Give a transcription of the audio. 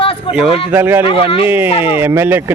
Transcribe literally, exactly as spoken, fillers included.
ఎవరికి తలగాలి ఇవన్నీ? ఎమ్మెల్యే.